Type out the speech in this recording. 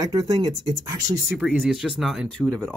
Connector thing, it's actually super easy. It's just not intuitive at all.